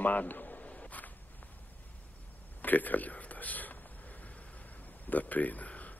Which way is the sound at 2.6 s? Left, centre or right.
Left.